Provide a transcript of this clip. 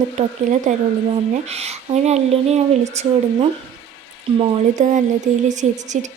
ഇട്ടോക്കിയാലേ തരുള്ളൂ എന്ന് പറഞ്ഞ്. അങ്ങനെ അല്ലുവിനെ ഞാൻ വിളിച്ചു കൊടുന്നു. മോളിത് നല്ല രീതിയിൽ ചിരിച്ചിരിക്കും.